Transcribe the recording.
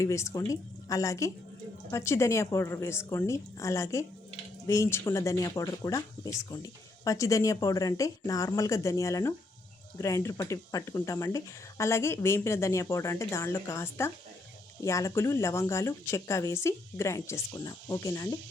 వేసుకోండి. అలాగే పచ్చి ధనియా పౌడర్ వేసుకోండి. అలాగే వేయించుకున్న ధనియా పౌడర్ కూడా వేసుకోండి. పచ్చి ధనియా పౌడర్ అంటే నార్మల్గా ధనియాలను గ్రైండర్ పట్టుకుంటామండి. అలాగే వేంపిన ధనియా పౌడర్ అంటే దానిలో కాస్త యాలకులు, లవంగాలు, చెక్క వేసి గ్రైండ్ చేసుకున్నాం. ఓకేనా అండి.